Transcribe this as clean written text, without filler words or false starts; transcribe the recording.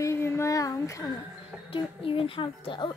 Even my own, can I? Don't even have the.